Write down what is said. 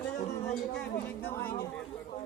ये क्या है, फिर एकदम आएंगे।